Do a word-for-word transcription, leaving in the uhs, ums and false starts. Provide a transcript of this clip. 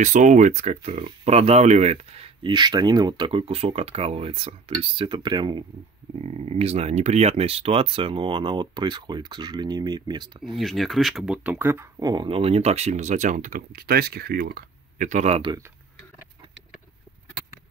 Прессовывается как-то, продавливает, и из штанины вот такой кусок откалывается. То есть это прям, не знаю, неприятная ситуация, но она вот происходит, к сожалению, имеет место. Нижняя крышка, bottom cap. О, она не так сильно затянута, как у китайских вилок. Это радует.